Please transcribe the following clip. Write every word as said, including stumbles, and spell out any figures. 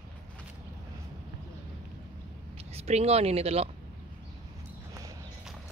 Spring onion இதெல்லாம்.